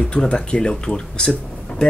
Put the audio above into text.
Leitura daquele autor. Você